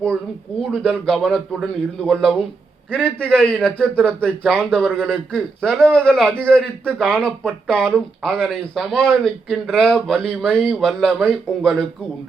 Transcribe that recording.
எப்பொழுதும் கூடுதல் கவனத்துடன் இருந்து கொள்ளவும். கிருத்திகை நட்சத்திரத்தை சார்ந்தவர்களுக்கு செலவுகள் அதிகரித்து காணப்பட்டாலும் அதனை சமாளிக்கின்ற வலிமை வல்லமை உங்களுக்கு உண்டு.